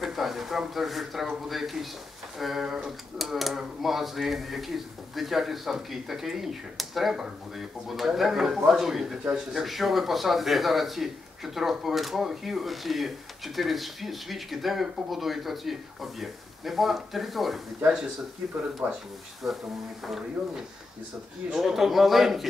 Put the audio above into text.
Питання. Там теж ж треба буде якісь магазини, якісь дитячі садки і таке інше. Треба ж буде їх побудувати. Де ви їх побудуєте? Дитячі садки. Якщо ви посадите Де? зараз ці чотирьохповерхові, ці чотири свічки, де ви побудуєте ці об'єкти? Нема території. Дитячі садки передбачені в четвертому мікрорайоні і садки, і школи. Ну, ото маленькі.